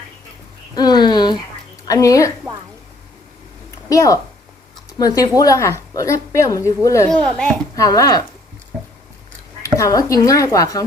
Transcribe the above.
อันนี้ หวาน เปรี้ยวเหมือนซีฟู้ดเลยค่ะรสชาติเปรี้ยวเหมือนซีฟู้ดเลย จริงเหรอแม่ ถามว่ากินง่ายกว่าครั้ง